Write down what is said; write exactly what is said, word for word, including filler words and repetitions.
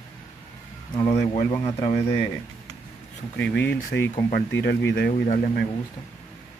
Nos lo devuelvan a través de suscribirse y compartir el video y darle me gusta.